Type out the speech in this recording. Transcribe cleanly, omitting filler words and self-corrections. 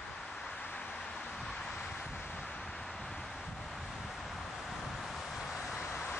(no speech)